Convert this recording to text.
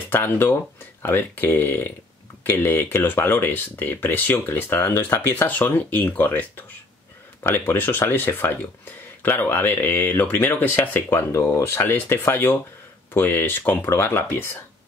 Detectando, a ver, que los valores de presión que le está dando esta pieza son incorrectos, ¿vale? Por eso sale ese fallo. Claro, a ver, lo primero que se hace cuando sale este fallo, pues comprobar la pieza.